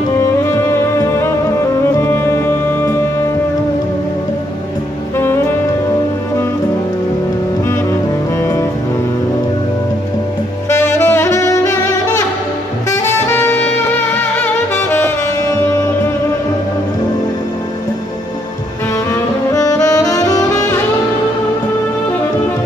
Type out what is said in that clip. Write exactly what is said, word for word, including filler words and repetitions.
(no speech)